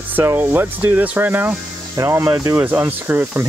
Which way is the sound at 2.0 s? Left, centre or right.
Right.